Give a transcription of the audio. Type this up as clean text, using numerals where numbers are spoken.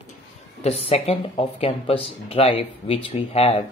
The second off-campus drive which we have